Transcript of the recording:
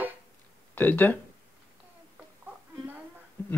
Dada.